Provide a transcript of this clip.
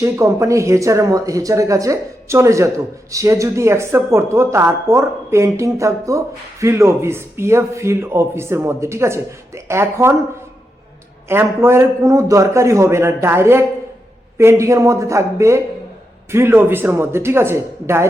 সেই কোম্পানি হেচারের কাছে চলে যেত। সে যদি অ্যাকসেপ্ট করতো, তারপর পেন্ডিং থাকতো field office, PF field অফিসের মধ্যে, ঠিক আছে? তো এখন এমপ্লয়ারের কোনো দরকারই হবে না, ডাইরেক্ট পেন্ডিংয়ের মধ্যে থাকবে ফিল্ড অফিসের মধ্যে, ঠিক আছে? ডাইরেক্ট।